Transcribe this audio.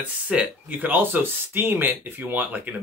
Sit. You could also steam it if you want, like in a